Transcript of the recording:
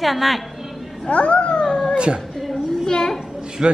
Tiens. Celui-là,